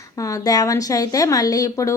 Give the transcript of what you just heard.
దేవాన్ష్ అయితే మళ్ళీ ఇప్పుడు.